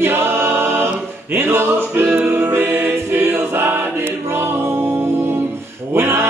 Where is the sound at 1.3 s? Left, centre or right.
Right.